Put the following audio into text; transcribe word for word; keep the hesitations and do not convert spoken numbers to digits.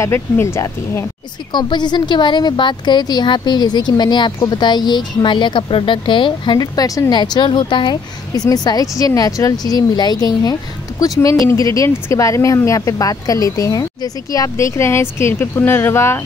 Tablet मिल जाती है। इसकी कॉम्पोजिशन के बारे में बात करें तो यहाँ पे जैसे कि मैंने आपको बताया ये एक हिमालय का प्रोडक्ट है, hundred percent natural होता है। इसमें सारी चीज़ें नेचुरल चीज़ें मिलाई गई हैं। तो कुछ मेन इंग्रेडिएंट्स के बारे में हम यहाँ पे बात कर लेते हैं। जैसे कि आप देख रहे हैं स्क्रीन पे पुनर्नवा।